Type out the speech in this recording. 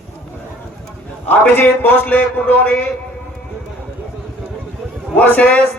Abhijit Bhosale Kurduwadi versus.